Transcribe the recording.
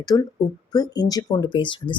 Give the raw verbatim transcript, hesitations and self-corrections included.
தூள், உப்பு, இஞ்சி பூண்டு பேஸ்ட் வந்து.